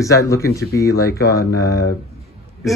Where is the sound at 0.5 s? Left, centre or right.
Centre.